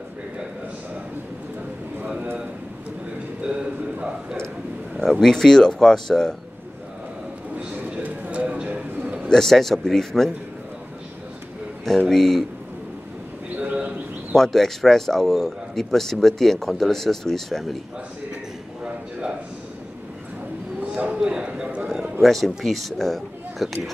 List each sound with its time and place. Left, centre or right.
3.4 s a sound: right
5.2 s a man's voice: centre
7.5 s a sound: right
8.6 s bird: right
9.3 s a man's voice: centre
12.1 s speech: centre
13.6 s bird: right
14.3 s a man's voice: centre
21.0 s a sound: right
22.2 s speech: centre